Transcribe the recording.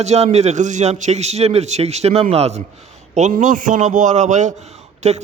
Kızacağım yere kızacağım, çekişeceğim yere çekişlemem lazım. Ondan sonra bu arabayı tekrar.